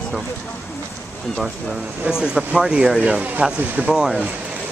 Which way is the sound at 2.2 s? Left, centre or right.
Centre.